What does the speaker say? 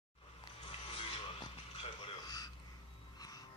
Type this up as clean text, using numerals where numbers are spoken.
움직이지 마. 칼 버려.